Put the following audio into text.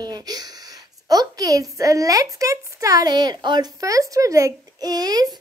हैं। Okay, so let's get started. और first product is